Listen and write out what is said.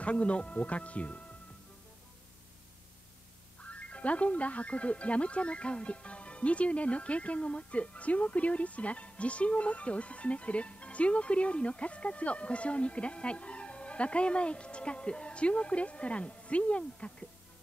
家具の岡久。ワゴンが運ぶヤムチャの香り。20年の経験を持つ中国料理師が自信を持っておすすめする中国料理の数々をご賞味ください。和歌山駅近く中国レストラン水煙閣。